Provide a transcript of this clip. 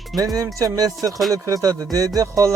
Menimcha, Messi qo'l kiritadi, deydi.